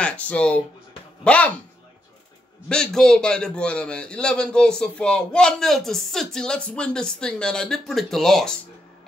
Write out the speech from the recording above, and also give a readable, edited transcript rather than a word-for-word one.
So, bam! Big goal by De Bruyne, man. 11 goals so far. 1-0 to City. Let's win this thing, man. I did predict a loss.